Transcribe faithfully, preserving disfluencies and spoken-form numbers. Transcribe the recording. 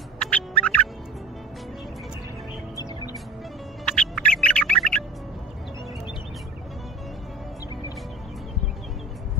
(no speech)